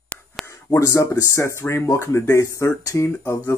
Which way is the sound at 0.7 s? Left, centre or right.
Left.